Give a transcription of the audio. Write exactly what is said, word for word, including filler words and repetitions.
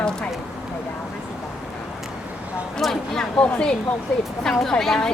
ไข่ไข่ดาวห้าสิบบาท อร่อยทุกอย่าง หกสิบหกสิบกะเพราไข่ดาว